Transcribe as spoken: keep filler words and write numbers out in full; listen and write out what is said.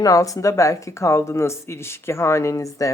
Altında belki kaldınız ilişki hanenizde.